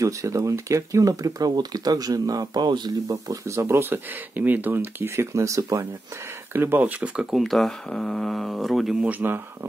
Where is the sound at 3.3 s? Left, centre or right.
Right.